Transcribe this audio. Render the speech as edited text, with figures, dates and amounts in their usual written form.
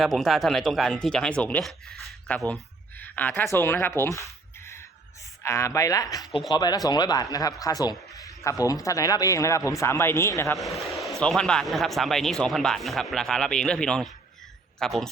ครับผมถ้าท่านไหนต้องการที่จะให้ส่งเนี่ย ครับผม ถ้าส่งนะครับผม ใบละผมขอใบละ200 บาทนะครับค่าส่งครับผมท่านไหนรับเองนะครับ ผม3ใบนี้นะครับ2,000 บาทนะครับ3ใบนี้2,000 บาทนะครับราคารับเองเด้อพี่น้อง ครับผม